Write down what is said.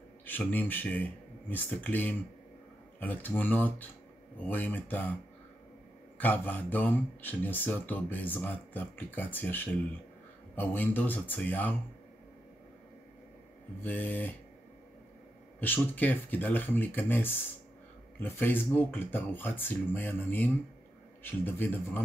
שונים שמסתכלים על התמונות, רואים את הקו האדום שאני עושה אותו בעזרת אפליקציה של ה-Windows, הצייר, ופשוט כיף, כדאי לכם להיכנס לפייסבוק לתערוכת צילומי עננים של דוד אברהם.